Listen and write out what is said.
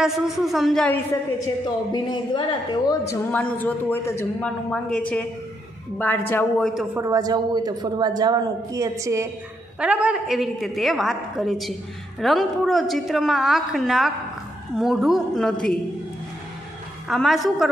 શું શું સમજાવી શકે છે? તો અભિનય દ્વારા તેઓ જમવાનું જોતું હોય તો જમવાનું માંગે છે, બહાર જવું હોય તો, ફરવા જવું હોય તો ફરવા જવાનું કહે છે, બરાબર? એવી રીતે તે વાત કરે છે. રંગપૂરો ચિત્રમાં આંખ, નાક, મોઢું નથી. આમાં શું?